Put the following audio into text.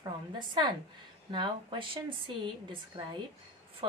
From the sun. Now question C, describe.